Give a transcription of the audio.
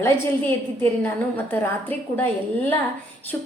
ಜಲ್ದಿ ಎದ್ದಿದ್ದೆ ರೀ ನಾನು. ಮತ್ತು ರಾತ್ರಿ ಕೂಡ ಎಲ್ಲ.